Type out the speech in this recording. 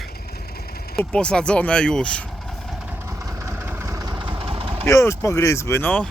Posadzone już. Już pogryzły, no.